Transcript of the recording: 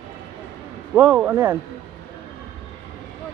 Wow, ano yan?